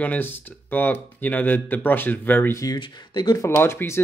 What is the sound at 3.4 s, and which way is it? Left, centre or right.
Speech, left.